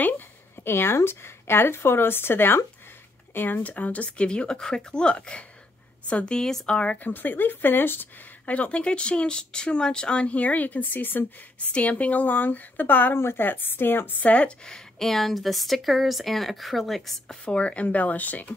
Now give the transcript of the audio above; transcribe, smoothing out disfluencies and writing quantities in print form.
And added photos to them, and I'll just give you a quick look. So these are completely finished. I don't think I changed too much on here. You can see some stamping along the bottom with that stamp set and the stickers and acrylics for embellishing.